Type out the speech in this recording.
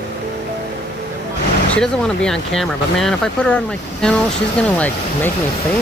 She doesn't want to be on camera, but man, if I put her on my channel, she's gonna like make me famous.